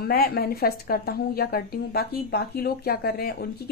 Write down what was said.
मैं मैनिफेस्ट करता हूँ या करती हूँ। बाकी लोग क्या कर रहे हैं, उनकी।